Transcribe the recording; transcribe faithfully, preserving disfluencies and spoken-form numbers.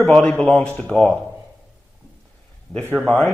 Body belongs to God. And if you're married,